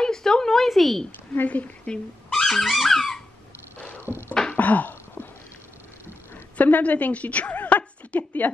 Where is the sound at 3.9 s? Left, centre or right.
Right.